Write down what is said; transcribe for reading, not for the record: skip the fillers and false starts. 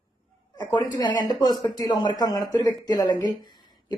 According to me, അല്ലെങ്കിൽ എന്റെ പേഴ്സ്പെക്റ്റീവിൽ ഒമർക്ക് അങ്ങനത്തെ ഒരു വ്യക്തിയല്ല. അല്ലെങ്കിൽ ഈ